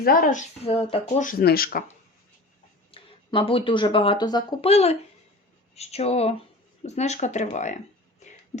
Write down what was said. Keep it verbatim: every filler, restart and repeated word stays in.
Зараз також знижка. Мабуть, дуже багато закупили, що знижка триває.